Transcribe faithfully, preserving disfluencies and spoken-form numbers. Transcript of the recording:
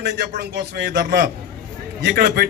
అని చెప్పడం కోసం ఈ ధర్నా ఇక్కడ పెట్టి.